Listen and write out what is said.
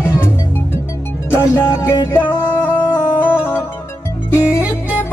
तलक।